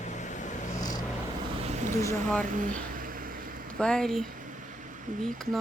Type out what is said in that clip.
Дуже гарні двері, вікна.